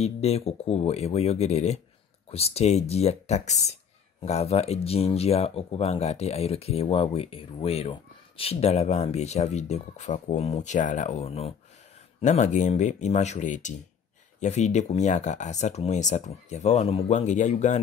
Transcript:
Ku kkubo e Bweyogerere ku siteegi ya takisi ng'ava e Jinja okuba ng'ate ayolekera ewaabwe e Luweero. Kiddala bambi ekyaviiriddeko okufa kw'omukyala ono. Namagembe Immaculate yafiiridde ku myaka 33, yava wano mu ggwanga erya Uganda.